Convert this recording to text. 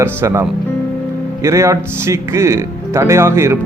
தரிசனம். இறையாட்சிக்கு தடையாக இருப்ப.